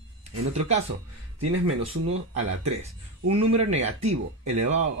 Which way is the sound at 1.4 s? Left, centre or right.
Right.